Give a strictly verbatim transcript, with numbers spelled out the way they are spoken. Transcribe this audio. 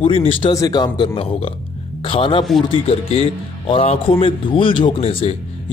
पूरी निष्ठा से काम करना होगा। खाना पूर्ति करके और आंखों में धूल झोंकने से।